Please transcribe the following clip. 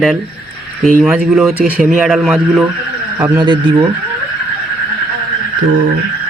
এই মাছগুলো হচ্ছে সেমি অ্যাডাল্ট মাছগুলো আপনাদের দিব। তো।